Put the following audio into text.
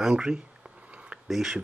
Angry. The issue.